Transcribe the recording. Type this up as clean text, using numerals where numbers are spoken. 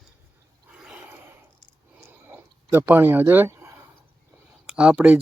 તો પાણી આવે દેખાય આપણે.